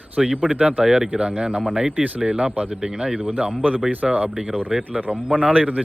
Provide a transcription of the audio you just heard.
So இப்படி தான் தயாரிக்கிறாங்க. நம்ம நைட்டிஸ்லாம் பார்த்துட்டிங்கன்னா இது வந்து 50 பைசா அப்படிங்கிற ஒரு ரேட்டில் ரொம்ப நாள் இருந்துச்சு.